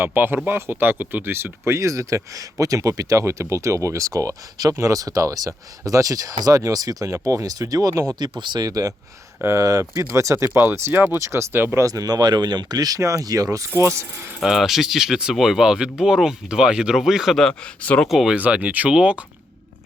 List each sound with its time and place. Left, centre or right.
0.0 s speech: right
8.2 s speech: right
11.2 s speech: right
11.8 s speech: right
13.0 s speech: right
14.4 s speech: centre
17.5 s speech: left
18.1 s speech: centre
18.3 s speech: right